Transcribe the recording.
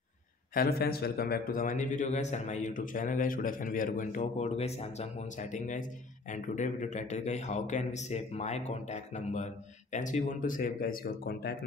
Hello friends, welcome back to the money video guys and my YouTube channel guys. Today friend we are going to talk about guys Samsung phone setting guys, and today video title guys, how can we save my contact number. Friends, we want to save guys your contact